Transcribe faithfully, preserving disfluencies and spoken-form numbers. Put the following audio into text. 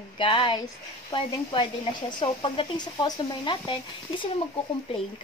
Guys, pwedeng pwede na siya. So, pagdating sa customer natin, hindi sila magko-complain.